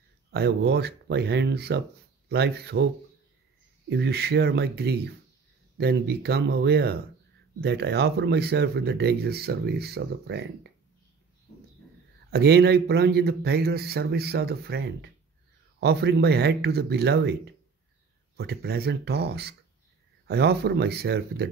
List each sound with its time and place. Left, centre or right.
0.3 s speech: right
3.9 s speech: right
12.3 s speech: right